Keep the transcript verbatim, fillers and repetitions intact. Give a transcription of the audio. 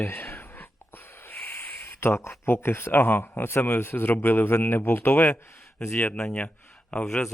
Так, поки все. Ага, оце ми зробили вже не болтове з'єднання, а вже.